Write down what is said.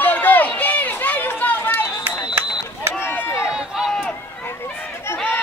Go, go! Get it. There you go, baby.